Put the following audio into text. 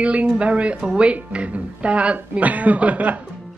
Feeling very awake，大家明白了吗？